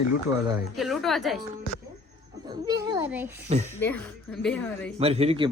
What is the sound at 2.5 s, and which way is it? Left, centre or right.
Speech, centre.